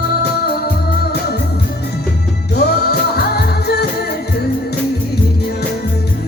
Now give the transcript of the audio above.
또 한 잔을 끊기면.